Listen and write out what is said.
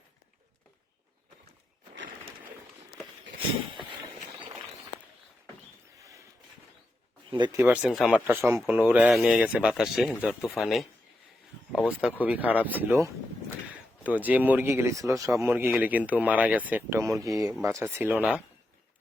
দেখতে পাচ্ছেন খামারটা সম্পূর্ণ উড়ে নিয়ে গেছে বাতাসে, ঝড় তুফানে। অবস্থা খুবই খারাপ ছিল। তো যে মুরগিগুলি ছিল সব মুরগিগুলি কিন্তু মারা গেছে, একটা মুরগি বাঁচা ছিল না।